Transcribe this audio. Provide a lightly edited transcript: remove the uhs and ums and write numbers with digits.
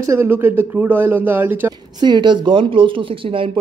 Let's have a look at the crude oil on the hourly chart. See, it has gone close to 69.